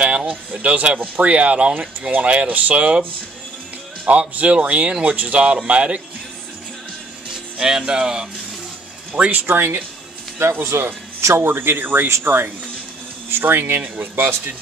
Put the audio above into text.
Channel. It does have a pre-out on it if you want to add a sub. Auxiliary in, which is automatic. And restring it. That was a chore to get it restringed. String in it was busted.